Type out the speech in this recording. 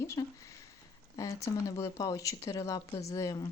Це в мене були пауч 4 лапи з.